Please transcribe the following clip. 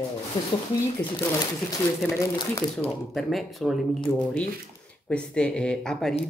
Questo qui che si trova, queste merende qui che sono per me sono le migliori, queste Apari.